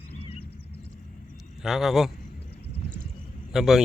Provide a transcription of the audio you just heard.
เอาครับผม มาเบิ่ง